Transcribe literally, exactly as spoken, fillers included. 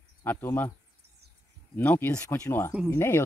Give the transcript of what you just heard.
A turma não quis continuar. E nem eu.